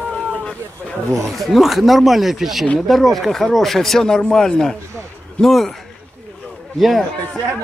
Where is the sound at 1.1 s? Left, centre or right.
Centre.